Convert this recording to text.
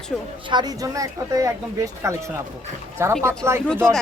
শাড়ির জন্য এক কথায় একদম বেস্ট কালেকশন আপু। যারা পাতলা একটু।